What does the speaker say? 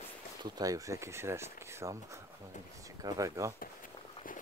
Tutaj już jakieś resztki są, ale nic ciekawego.